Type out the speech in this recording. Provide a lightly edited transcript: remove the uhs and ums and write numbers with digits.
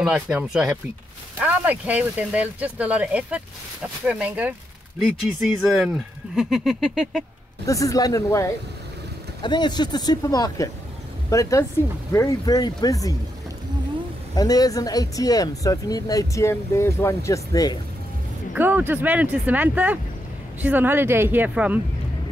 Like them, I'm so happy. I'm okay with them. They're just a lot of effort. Up for a mango. Lychee season. This is London Way. I think it's just a supermarket, but it does seem very, very busy. And there's an ATM, so if you need an ATM, there's one just there. Cool, just ran into Samantha. She's on holiday here from